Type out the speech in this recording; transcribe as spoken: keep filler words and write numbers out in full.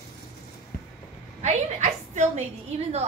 I even I still made it, even though.